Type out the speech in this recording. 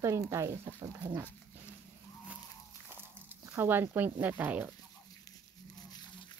Pa rin tayo sa paghanap. Naka 1 point na tayo.